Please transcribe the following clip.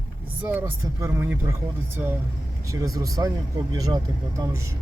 Зараз тепер мені приходиться через Русанівку об'їжджати, бо там ж.